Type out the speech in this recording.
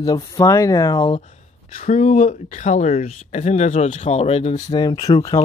The Finale True Colors. I think that's what it's called, right? That's the name, True Colors.